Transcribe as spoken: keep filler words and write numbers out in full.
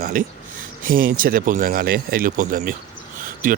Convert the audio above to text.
ကလေဟင်းချက်တဲ့ပုံစံကလည်းအဲ့လိုပုံစံမျိုးပြီးတော့။